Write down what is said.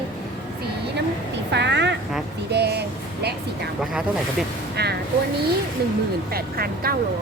สีน้ำสีฟ้า ฮะ สีแดงและสีดำ ราคาเท่าไหร่ครับเนี่ย ตัวนี้ 18,900